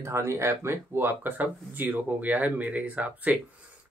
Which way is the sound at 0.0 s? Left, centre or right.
Right.